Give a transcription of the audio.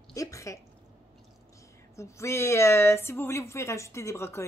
Est prêt. Vous pouvez, si vous voulez, vous pouvez rajouter des brocolis.